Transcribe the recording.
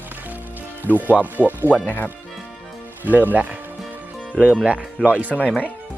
ดูความอวบอ้วนนะครับ เริ่มแล้ว เริ่มแล้ว รออีกสักหน่อยไหม